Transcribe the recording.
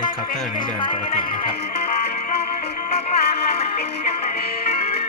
เคาน์เตอร์นี้เดินปกตินะครับ